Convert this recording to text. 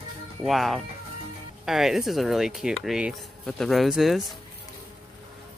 Wow. All right, this is a really cute wreath with the roses.